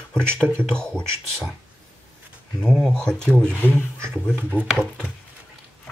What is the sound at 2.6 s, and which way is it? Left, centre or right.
Speech, centre.